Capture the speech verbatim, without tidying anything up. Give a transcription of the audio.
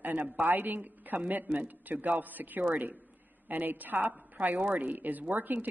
An abiding commitment to Gulf security, and a top priority is working.